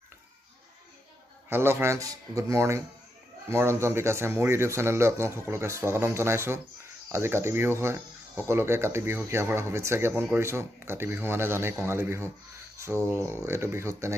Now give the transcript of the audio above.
Hello friends, good morning. মই ৰঞ্জন বিকাশে মোৰ ইউটিউব চেনেললৈ আপোনালোক সকলোকে স্বাগতম জনাইছোঁ। আজি কাতি বিহু হয়, সকলোকে কাতি বিহু হিয়া ভৰা শুভেচ্ছা জ্ঞাপন কৰিছোঁ। কাতি বিহু মানে জানেই, কঙালী বিহু। চ' এইটো বিহুত তেনেকৈ।